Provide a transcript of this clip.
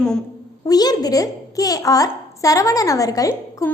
உயர்திரு KR Saravanan அவர்கள்.